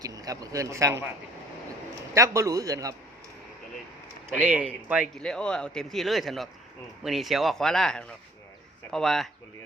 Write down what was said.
กินครับเมื่อคืนสั่ง จักบ่รู้คือกันครับ ก็เลย ก็เลยปล่อยกินเลยโอ้เอาเต็มที่เลยซั่นดอก มื้อนี้เสียออกขวาล่าซั่นดอก เพราะว่า บ่เหลือ